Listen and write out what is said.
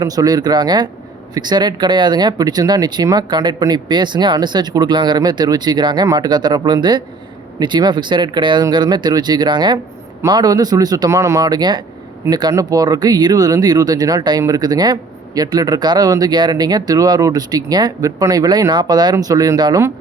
சொல்லியிருக்கிறாங்க. Fixed rate கிடையாதுங்க. பிடிச்சிருந்தா நிச்சயமாக கான்டாக்ட் பண்ணி பேசுங்க. அனுசரித்து கொடுக்கலாங்கிற மாதிரி தெரிவிச்சுக்கிறாங்க. மாட்டுக்கா தரப்புலேருந்து நிச்சயமாக ஃபிக்ஸட் ரேட் கிடையாதுங்கிறதுமே தெரிவிச்சுக்கிறாங்க. மாடு வந்து சுழி சுத்தமான மாடுங்க. இன்னும் கன்று போடுறதுக்கு 20லேருந்து 25 நாள் டைம் இருக்குதுங்க. 8 லிட்டர் கறை வந்து கேரண்டிங்க. திருவாரூர் டிஸ்ட்ரிக்ங்க. விற்பனை விலை 40,000 சொல்லியிருந்தாலும்.